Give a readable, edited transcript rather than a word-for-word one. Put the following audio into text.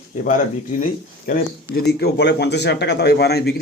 এ পায়রা বিক্রি নেই। কেন যদি কেউ বলে 50,000 টাকা, তাও এ পায়রা আমি বিক্রি।